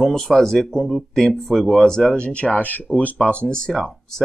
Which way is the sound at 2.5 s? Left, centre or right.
Left.